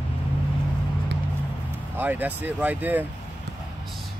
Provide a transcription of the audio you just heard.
All right, that's it right there.